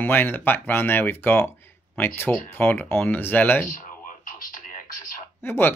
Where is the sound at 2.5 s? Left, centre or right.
Left.